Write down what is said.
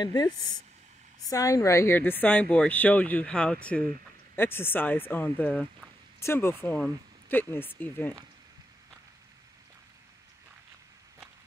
And this sign right here, the signboard shows you how to exercise on the Timberform fitness event.